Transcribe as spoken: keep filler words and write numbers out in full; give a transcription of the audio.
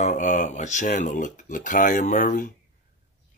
Uh, my channel, Lakaya Murray.